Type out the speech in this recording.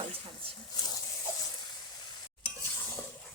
ঝালছি।